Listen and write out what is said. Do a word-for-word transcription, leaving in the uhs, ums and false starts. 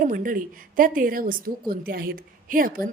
मंडळी, त्या तेरा वस्तू कोणत्या आहेत हे आपण.